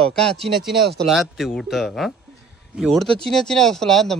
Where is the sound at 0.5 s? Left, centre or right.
Centre.